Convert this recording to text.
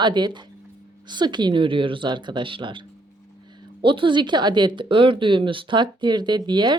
Adet sık iğne örüyoruz arkadaşlar. 32 adet ördüğümüz takdirde diğer